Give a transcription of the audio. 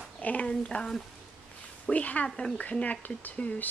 And we have them connected to